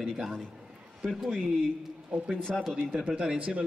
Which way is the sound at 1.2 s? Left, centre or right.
Centre.